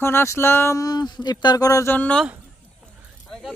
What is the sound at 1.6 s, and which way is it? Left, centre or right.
Speech, left.